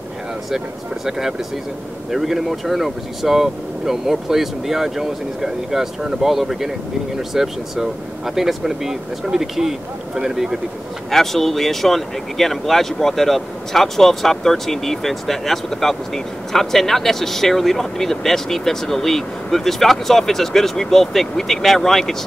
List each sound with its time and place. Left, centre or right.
1.0 s speech: centre
11.1 s speech: centre